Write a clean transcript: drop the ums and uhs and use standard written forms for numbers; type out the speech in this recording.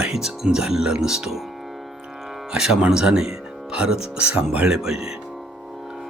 काहीच झालेला नसतो. अशा माणसाने फारच सांभाळले पाहिजे.